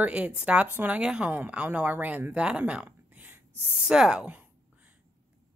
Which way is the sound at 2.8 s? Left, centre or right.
Right.